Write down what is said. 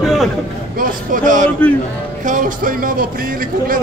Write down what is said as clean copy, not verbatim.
Gospodaru, kao što imamo priliku gledati.